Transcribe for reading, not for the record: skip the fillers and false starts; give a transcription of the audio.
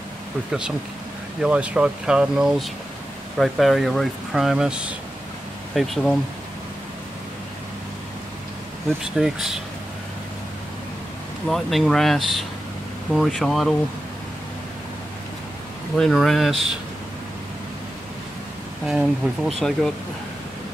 We've got some yellow striped cardinals, Great Barrier Reef chromis, heaps of them, lipsticks, lightning wrasse, Moorish idol, Luna wrasse, and we've also got